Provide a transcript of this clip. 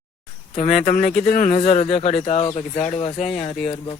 તો મેં તમને કીધું નજારો દેખાડી, તો આવા કંઈક ઝાડવા છે અહીંયા હરિહર બાપુ.